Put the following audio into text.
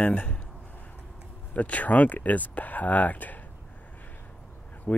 And the trunk is packed.